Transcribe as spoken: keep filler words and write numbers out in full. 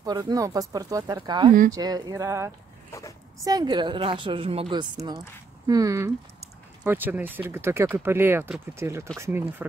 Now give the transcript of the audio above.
Nu, pasportuot ar ką, Mhm. čia yra sengirė, rašo žmogus, nu. Mm. O čionais irgi tokia kaip alėja truputėlį, toks mini.